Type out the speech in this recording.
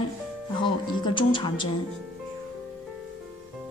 然后一个中长针。